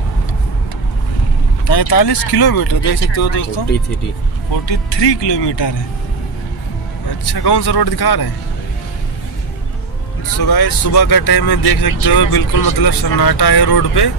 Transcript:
43 kilometre देख सकते हो दोस्तों, 43 किलोमीटर है। अच्छा, कौन सा रोड दिखा रहे हैं? सो गाइस सुबह का टाइम है, देख सकते हो बिल्कुल मतलब सन्नाटा है रोड पे।